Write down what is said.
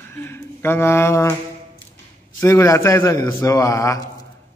刚刚水果家在这里的时候啊。